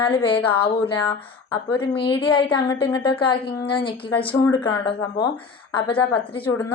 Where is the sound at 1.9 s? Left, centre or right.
Left.